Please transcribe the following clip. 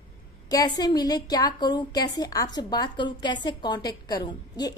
कैसे मिले, क्या करूं, कैसे आपसे बात करूं, कैसे कांटेक्ट करूं, ये।